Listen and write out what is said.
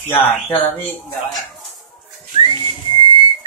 Ya ada, tapi nggak kayak.